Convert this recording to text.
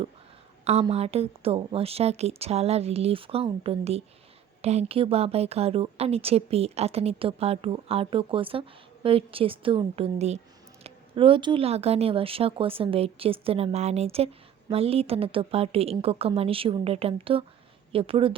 ఆ మాటతో వర్షకి చాలా రిలీఫ్గా ఉంటుంది. Thank you బాబాయ్ గారు అని చెప్పి అతనితో పాటు ఆటో కోసం వెయిట్ చేస్తూ ఉంటుంది. రోజులాగానే వర్ష కోసం వెయిట్ చేస్తున్న మేనేజర్ మళ్ళీ తనతో పాటు ఇంకొక మనిషి ఉండటంతో ఎప్పుడు.